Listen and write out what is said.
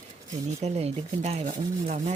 ทีนี้ก็เลยนึกขึ้นได้ว่าเราน่า